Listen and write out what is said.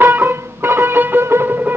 (no speech)